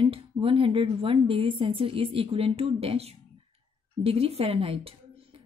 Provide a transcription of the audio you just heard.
101 degree Celsius is equal to dash degree Fahrenheit.